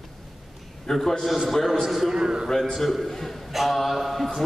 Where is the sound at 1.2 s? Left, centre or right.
Centre.